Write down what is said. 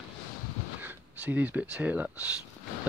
See these bits here? That's